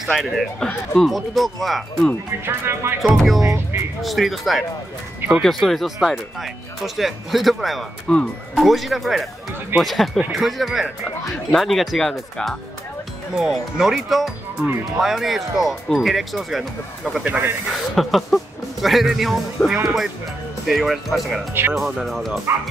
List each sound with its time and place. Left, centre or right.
0.0 s speech: centre
2.4 s speech: right
3.2 s speech: centre
8.1 s speech: centre
8.5 s speech: centre
17.2 s speech: centre
17.6 s speech: centre